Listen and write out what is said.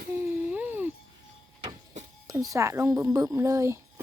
เพิ่นสะลงบึ้มๆเลย